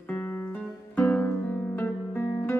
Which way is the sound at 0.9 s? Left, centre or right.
Centre.